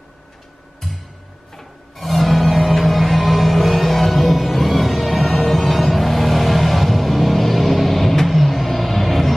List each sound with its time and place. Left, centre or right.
1.6 s music: centre